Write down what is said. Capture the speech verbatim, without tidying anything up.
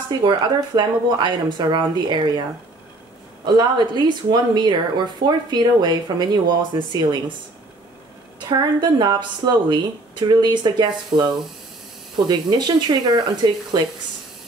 Or other flammable items around the area. Allow at least one meter or four feet away from any walls and ceilings. Turn the knob slowly to release the gas flow. Pull the ignition trigger until it clicks.